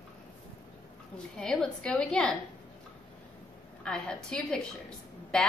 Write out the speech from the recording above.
Okay, let's go again. I have two pictures.